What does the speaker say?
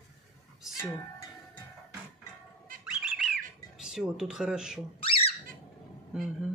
Все. Все, тут хорошо. Угу.